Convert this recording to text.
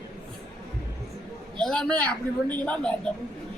எல்லாமே அப்படி பண்ணீங்கன்னா நான் டபுள்.